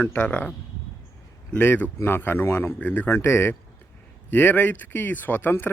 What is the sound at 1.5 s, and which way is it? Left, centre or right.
A man's voice, left.